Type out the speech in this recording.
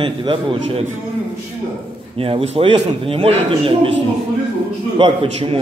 Да, получается? Говорю, мужчина. Не, вы словесно-то не можете мне объяснить? Как, почему?